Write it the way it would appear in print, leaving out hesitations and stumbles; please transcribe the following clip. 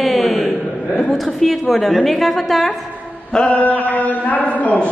Hey, het moet gevierd worden. Wanneer krijgen we taart? Na de vakantie.